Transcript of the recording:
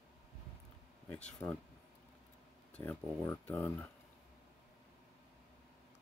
Nice front tampo work done.